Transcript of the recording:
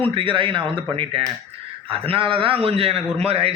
Trigger ஆகி நான் வந்து பண்ணிட்டேன். அதனால தான் கொஞ்சம் எனக்கு ஒரு மாதிரி ஆயிடுச்சு.